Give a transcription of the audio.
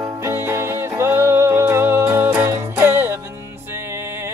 This love is heaven sent.